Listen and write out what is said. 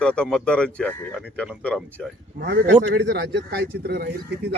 आता मतदारांची आहे आणि त्यानंतर आमची आहे. महाविकास आघाडीचं राज्यात काय चित्र राहील, किती?